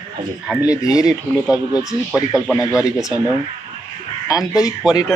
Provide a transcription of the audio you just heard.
हजुर। हामीले धेरै ठुलो तपाईँको चाहिँ परिकल्पना गरेको छैनौँ। आन्तरिक पर्यटन।